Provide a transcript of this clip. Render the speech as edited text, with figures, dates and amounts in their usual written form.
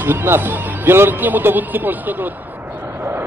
Wśród nas wieloletniemu dowódcy polskiego.